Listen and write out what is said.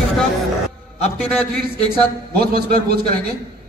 आप तीनों एथलीट्स एक साथ बहुत मस्कुलर पोज करेंगे।